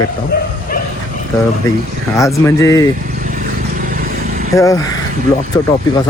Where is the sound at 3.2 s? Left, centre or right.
Right.